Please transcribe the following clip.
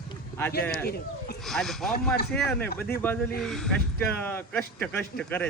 આજે સોમવાર છે અને બધી બાજુની કષ્ટ કષ્ટ કષ્ટ કરે.